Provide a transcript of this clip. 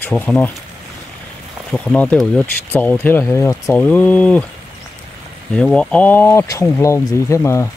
Chỗ nó đều có giàu thế là hay giàu nếu mà ó冲浪gì thế mà.